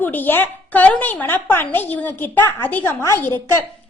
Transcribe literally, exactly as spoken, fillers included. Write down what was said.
கூடிய கருணை மனப்பான்மை இவங்க கிட்ட அதிகமா இருக்கு.